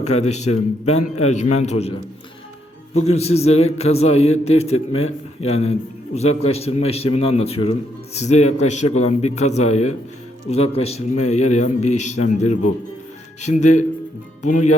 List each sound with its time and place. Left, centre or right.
0.0 s a man's voice: left